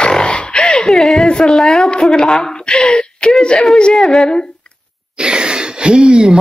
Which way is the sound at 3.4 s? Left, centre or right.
Left.